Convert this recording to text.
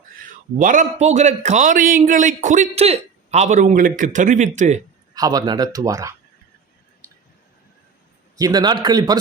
வரப்போகிற காரியங்களை குறித்து அவர் உங்களுக்கு தெரிவித்து அவர் நடத்துவாரா. இந்த நாட்களில்.